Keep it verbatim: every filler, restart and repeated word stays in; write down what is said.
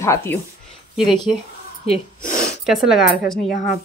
दिखाती हूँ, ये देखिए ये कैसे लगा रखा है उसने यहाँ।